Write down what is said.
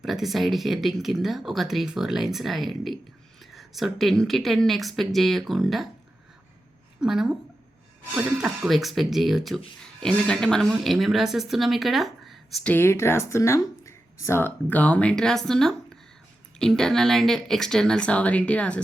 ప్రతి side heading కింద ఒక 3-4 లైన్స్ రాయండి. సో 10కి 10 ఎక్స్పెక్ట్ చేయకుండా మనము కొంచెం తక్కువ ఎక్స్పెక్ట్ చేయొచ్చు. ఎందుకంటే మనము ఏమేమి రాసేస్తున్నాం ఇక్కడ? స్టేట్ రాస్తున్నాం, సో గవర్నమెంట్ రాస్తున్నాం, internal and external sovereignty రాసేస్తున్నాం.